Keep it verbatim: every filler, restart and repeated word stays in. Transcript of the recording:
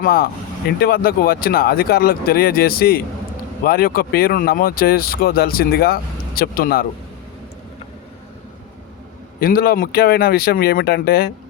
తమ ఇంటి వద్దకు వచ్చిన అధికారులకు తెలియజేసి వారి యొక్క పేరును నమోదు చేసుకోదలసిందిగా చెప్తున్నారు. ఇందులో ముఖ్యమైన విషయం ఏమిటంటే.